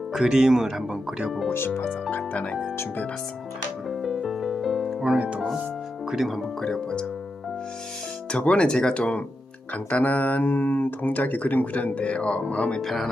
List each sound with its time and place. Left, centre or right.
0.1 s speech: centre
1.5 s speech: left
2.1 s speech: left
3.8 s music: centre
5.1 s speech: right
6.1 s speech: centre
8.3 s speech: left
12.8 s speech: centre